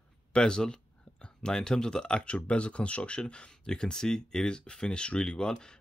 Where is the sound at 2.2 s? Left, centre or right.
Left.